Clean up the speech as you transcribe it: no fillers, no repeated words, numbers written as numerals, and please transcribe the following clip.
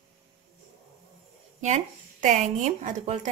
ഞാൻ തേങ്ങയും അതുപോലെ